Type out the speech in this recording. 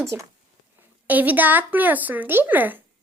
Evi dağıtmıyorsun, değil mi?